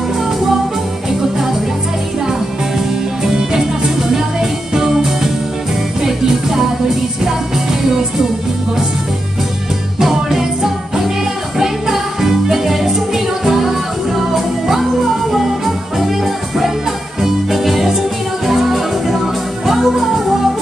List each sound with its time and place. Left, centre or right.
3.3 s music: right
9.9 s music: centre